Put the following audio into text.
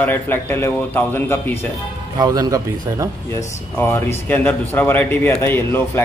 Red फ्लैगटेल है वो 1000 का पीस है। 1000 का पीस है ना? यस। और इसके अंदर दूसरा वैरायटी भी आता है येलो।